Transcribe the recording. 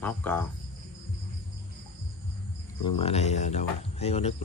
Móc còn. Nhưng mà ở này đâu thấy có nứt.